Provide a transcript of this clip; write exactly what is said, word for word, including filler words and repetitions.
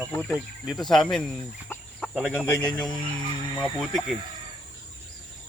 Putik. Dito sa amin, talagang ganyan yung mga putik eh.